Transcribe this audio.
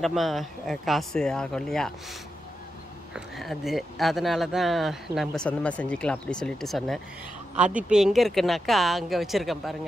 காசு ஆகும் இல்லையா, அது அதனால தான் நம்ம சொந்தமாக செஞ்சுக்கலாம் அப்படி சொல்லிட்டு சொன்னேன். அது இப்போ எங்கே இருக்குன்னாக்கா அங்கே வச்சுருக்கேன் பாருங்கள்.